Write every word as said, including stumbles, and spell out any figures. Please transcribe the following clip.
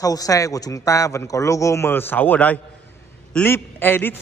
Sau xe của chúng ta vẫn có logo M sáu ở đây. Leap Edition.